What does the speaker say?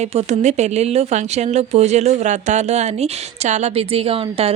అయిపోతుంది. పెళ్ళిళ్ళు, ఫంక్షన్లు, పూజలు, వ్రతాలు అని చాలా బిజీగా ఉంటారు.